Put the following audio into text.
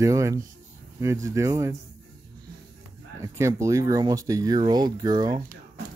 Doing? What you doing? I can't believe you're almost a year old, girl.